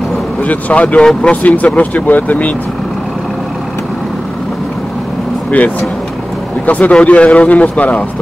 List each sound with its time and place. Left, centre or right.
0.4 s speech: left
1.7 s speech: left
5.5 s speech: left